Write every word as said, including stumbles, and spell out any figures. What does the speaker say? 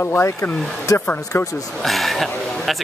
Alike and different as coaches? That's a